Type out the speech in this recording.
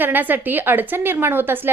करण्यासाठी अडचण निर्माण होत असल्या.